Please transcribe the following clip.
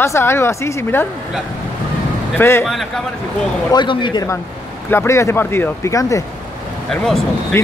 ¿Pasa algo así similar? Claro. Fede, las cámaras y juego como hoy con Guiterman, la previa de este partido, ¿picante? Hermoso.